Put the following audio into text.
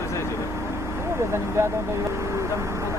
Mówię, zanim dojadą do tam.